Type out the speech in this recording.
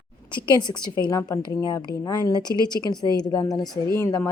Chicken 65லாம் பண்ணுறீங்க அப்படின்னா, இல்லை சில்லி சிக்கன் செய்கிறதா இருந்தாலும் சரி, இந்த மாதிரி.